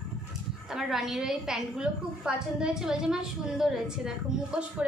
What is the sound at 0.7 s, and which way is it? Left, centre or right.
A woman's voice, centre.